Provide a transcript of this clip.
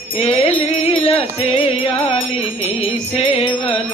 ఏ లీల చేయాలి నీ సేవలు.